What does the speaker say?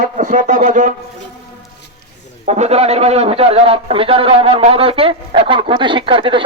শ্রদ্ধাভাজন উপজেলা নির্বাহী অফিসার যারা মিজানুর রহমান মহোদয়কে। এখন ক্ষুদে শিক্ষার্থীদের।